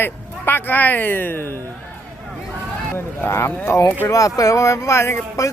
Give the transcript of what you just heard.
ปักให้3-6เป็นว่าเสิร์ฟมาไปมายังตึก